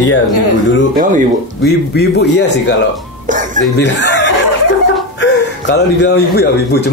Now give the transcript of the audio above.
Iya, wibu dulu. Memang wibu? Wibu iya sih kalau dibilang. Kalau dibilang wibu ya wibu.